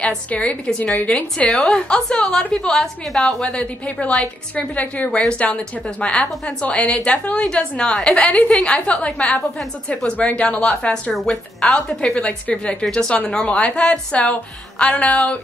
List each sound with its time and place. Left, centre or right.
0.3 s a woman's voice: left
1.5 s a woman's voice: centre
8.2 s a woman's voice: left
8.9 s a woman's voice: centre
9.8 s a woman's voice: left